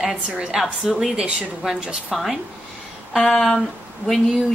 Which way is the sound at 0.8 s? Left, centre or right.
Centre.